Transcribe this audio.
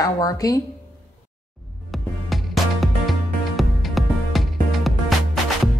Are working.